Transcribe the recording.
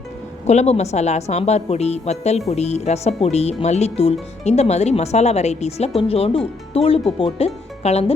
குழம்பு மசாலா, சாம்பார் பொடி, வத்தல் பொடி, ரசப்பொடி, மல்லித்தூள், இந்த மாதிரி மசாலா வெரைட்டிஸில் கொஞ்சோண்டு தூளுப்பு போட்டு கலந்து.